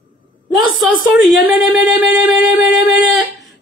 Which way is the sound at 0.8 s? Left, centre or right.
Centre.